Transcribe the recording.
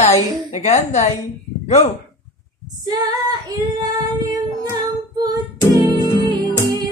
Nag-aantay. Go! Sa ilalim ng puting.